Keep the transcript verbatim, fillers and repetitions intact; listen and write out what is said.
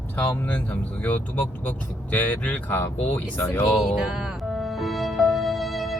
차 없는 잠수교 뚜벅뚜벅 축제를 가고 있어요. 있습니다.